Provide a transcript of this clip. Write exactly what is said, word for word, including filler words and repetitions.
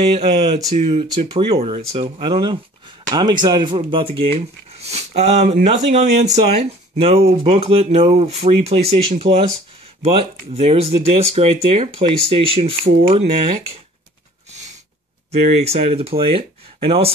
Uh, to, to pre-order it, so I don't know. I'm excited for, about the game. Um, nothing on the inside. No booklet, no free PlayStation Plus. But there's the disc right there, PlayStation four Knack. Very excited to play it. And also,